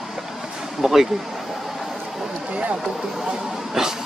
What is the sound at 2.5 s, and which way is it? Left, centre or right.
Speech, right.